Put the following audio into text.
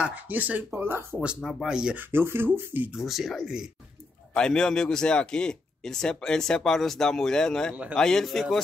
Isso é em Paulo Afonso, na Bahia. Eu fiz o vídeo, você vai ver. Aí meu amigo Zé aqui, ele separou-se da mulher, não é? Aí ele ficou.